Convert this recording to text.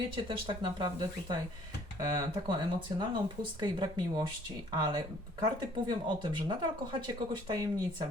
Czujecie też tak naprawdę tutaj taką emocjonalną pustkę i brak miłości, ale karty mówią o tym, że nadal kochacie kogoś w tajemnicy.